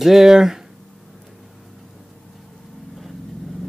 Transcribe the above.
There.